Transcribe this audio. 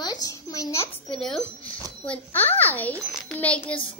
Watch my next video when I make this.